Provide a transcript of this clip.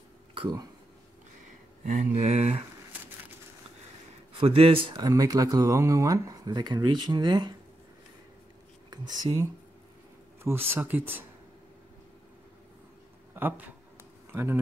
Cool. And for this, I make like a longer one that I can reach in there. You can see it will suck it up. I don't know.